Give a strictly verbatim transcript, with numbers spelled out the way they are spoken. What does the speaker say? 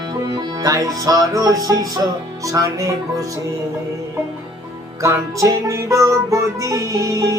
তাই সরসী শ্মশানে বসে কাঁদছে নিরবধি।